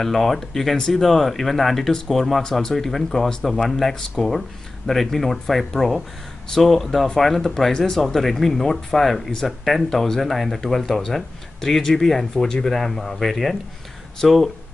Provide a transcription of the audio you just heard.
A lot. You can see the even the Antutu score marks also, it even crossed the 1 lakh score, the Redmi Note 5 Pro. So the final the prices of the Redmi Note 5 is a 10,000 and the 12,000, 3 GB and 4 GB RAM variant. So.